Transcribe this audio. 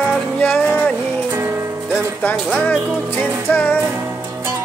Bernyanyi tentang lagu cinta.